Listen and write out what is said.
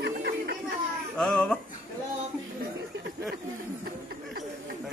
बाबा।